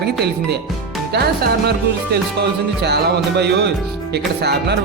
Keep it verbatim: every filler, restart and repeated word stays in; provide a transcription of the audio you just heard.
తెలిసిందే. ఇంకా చార్మినార్ గురించి తెలుసుకోవాల్సింది చాలా ఉంది భయ్యో. ఇక్కడ చార్మినార్.